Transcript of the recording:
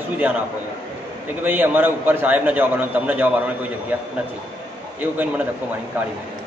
શું ધ્યાન આપો છો? એટલે કે ભાઈ, અમારા ઉપર સાહેબને જવાબ આપવાનો, તમને જવાબ આપવાની કોઈ જગ્યા નથી. એવું કહીને મને ધક્કો મારીને કાઢી મૂક્યો.